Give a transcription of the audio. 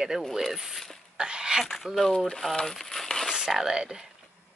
Together with a heck load of salad.